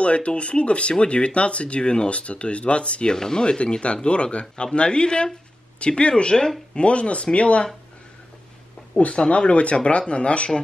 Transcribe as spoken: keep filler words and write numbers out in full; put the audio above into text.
Эта услуга всего девятнадцать девяносто, то есть двадцать евро. Но это не так дорого. Обновили. Теперь уже можно смело устанавливать обратно нашу.